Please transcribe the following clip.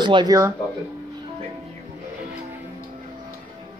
Lightfury. Thought that maybe you.